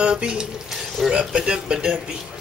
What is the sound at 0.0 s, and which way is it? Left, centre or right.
Speech, centre.